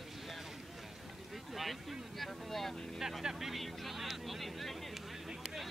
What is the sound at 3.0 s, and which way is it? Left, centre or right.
Vehicle, centre.